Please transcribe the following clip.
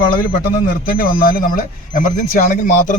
വളവിൽ പെട്ടെന്ന് നിർത്തേണ്ടി വന്നാൽ നമ്മൾ എമർജൻസി ആണെങ്കിൽ മാത്രം.